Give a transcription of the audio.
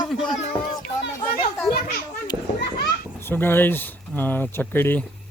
So guys, ચકડી.